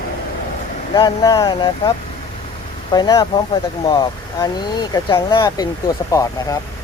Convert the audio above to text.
ด้านหน้านะครับ ไฟหน้าพร้อมไฟตัดหมอก อันนี้กระจังหน้าเป็นตัวสปอร์ตนะครับ